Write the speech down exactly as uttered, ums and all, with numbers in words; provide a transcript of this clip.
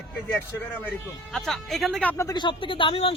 KG একশো গ্রাম এরকম। আচ্ছা, এখান থেকে আপনার থেকে সব থেকে দামি মাংস।